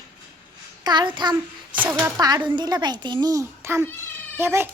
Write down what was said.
काळू थांब, सगळं पाडून दिलं बाई त्यांनी. थांब, हे बाई.